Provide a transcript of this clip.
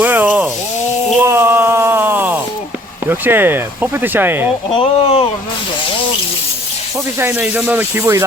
뭐예요? 우와. 역시 퍼펙트 샤인. 감사합니다. 퍼펙트 샤인은 이 정도는 기본이다.